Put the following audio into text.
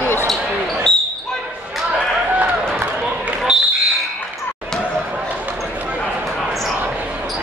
Is she?